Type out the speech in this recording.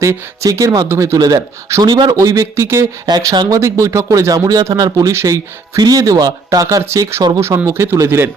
চেকের মাধ্যমে তুলে দেন। শনিবার ওই ব্যক্তিকে এক সাংবাদিক বৈঠক করে জামুরিয়া থানার পুলিশ সেই ফিরিয়ে দেওয়া টাকার চেক সর্বসম্মুখে তুলে দিলেন।